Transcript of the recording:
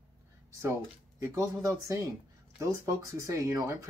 So it goes without saying, those folks who say, you know, I'm